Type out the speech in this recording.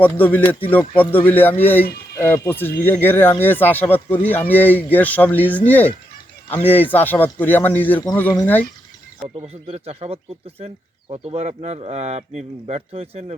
পদ্মবিলে, তিলক পদ্মবিলে আমি এই 25 বিঘে ঘেরে আমি এই চাষাবাদ করি। আমি এই ঘের সব লিজ নিয়ে আমি এই চাষাবাদ করি, আমার নিজের কোনো জমি নাই। কত বছর ধরে চাষাবাদ করতেছেন, কতবার আপনি ব্যর্থ হয়েছেন?